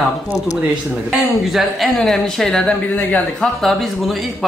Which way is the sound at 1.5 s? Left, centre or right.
Centre.